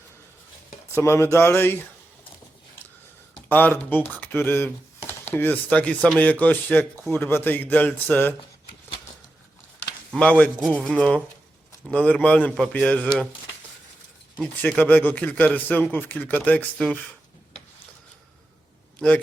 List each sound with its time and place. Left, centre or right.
0.9 s speech: left
3.5 s speech: left
10.2 s a man's voice: centre
14.8 s speech: left
18.9 s a man's voice: centre